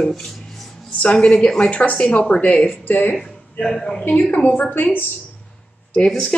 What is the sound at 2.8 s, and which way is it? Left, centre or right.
Speech, left.